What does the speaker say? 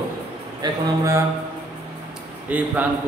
এখন আমরা এই প্রাণ।